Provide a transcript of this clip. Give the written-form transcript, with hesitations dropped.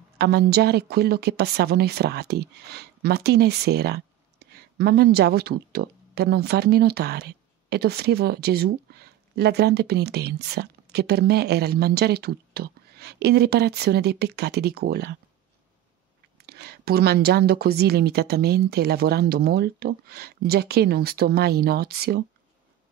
A mangiare quello che passavano i frati, mattina e sera, ma mangiavo tutto per non farmi notare ed offrivo a Gesù la grande penitenza, che per me era il mangiare tutto, in riparazione dei peccati di gola. Pur mangiando così limitatamente e lavorando molto, giacché non sto mai in ozio,